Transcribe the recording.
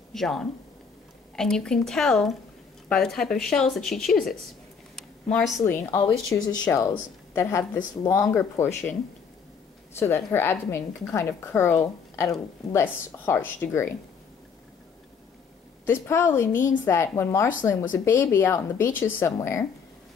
Jean, and you can tell by the type of shells that she chooses. Marceline always chooses shells that have this longer portion so that her abdomen can kind of curl at a less harsh degree. This probably means that when Marceline was a baby out on the beaches somewhere,